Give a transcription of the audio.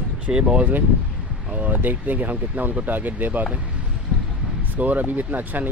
6 balls में, और देखते हैं कि हम कितना उनको टारगेट दे पाते हैं। स्कोर अभी भी इतना अच्छा नहीं।